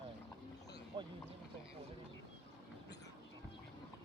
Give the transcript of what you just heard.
ก็ยืนนี่มันทรงตัวไม่ได้ดี